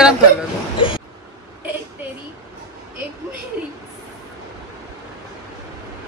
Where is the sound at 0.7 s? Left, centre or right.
Centre.